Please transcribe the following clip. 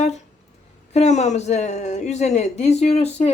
Kremamızı üzerine diziyoruz.